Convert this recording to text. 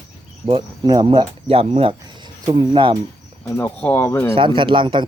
บ่ เนื้อเมือก ย่ำเมือก ซุมน้ำ อันเอาคอไปเลย สารคัดหลั่ง